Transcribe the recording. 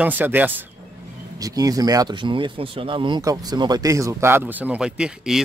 Distância dessa de 15 metros não ia funcionar nunca, você não vai ter resultado, você não vai ter êxito.